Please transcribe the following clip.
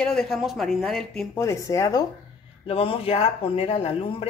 Lo dejamos marinar el tiempo deseado. Lo vamos ya a poner a la lumbre.